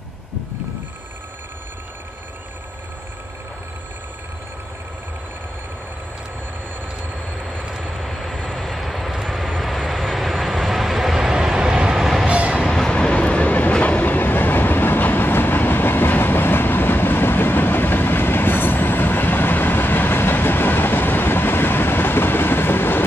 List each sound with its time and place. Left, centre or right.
7.3 s vehicle: centre
12.3 s a sound: right
12.6 s train: centre; by 23.0 s left